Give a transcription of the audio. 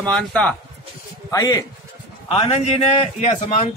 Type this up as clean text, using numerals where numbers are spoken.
असमानता, आइए आनंद जी ने ये असमानता।